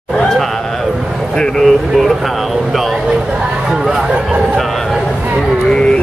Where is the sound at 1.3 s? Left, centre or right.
Centre.